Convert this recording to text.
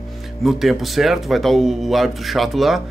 No tempo certo, vai estar o árbitro chato lá.